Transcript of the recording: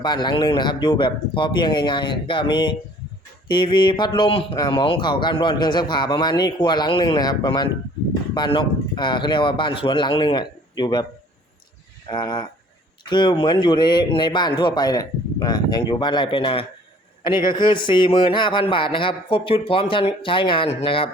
บ้านหลังหนึ่งนะครับ อยู่แบบพอเพียงง่ายๆก็มี ทีวีพัดลมหมองเข่าการร้อนเครื่องซักผ้าประมาณนี้ครัวหลังหนึ่งนะครับ ประมาณ บ้านนกเขาเรียกว่าบ้านสวนหลังหนึ่งอ่ะอยู่แบบ คือเหมือนอยู่ในบ้านทั่วไปเนี่ยอย่างอยู่บ้านไร่ไปนา อันนี้ก็คือ 45,000 บาทนะครับ ครบชุดพร้อมใช้งานนะครับ